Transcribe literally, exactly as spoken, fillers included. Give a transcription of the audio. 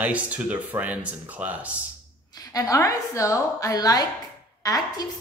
Nice to their friends in class. And also, I like active.